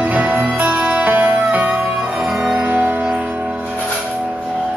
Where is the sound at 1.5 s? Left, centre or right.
Right.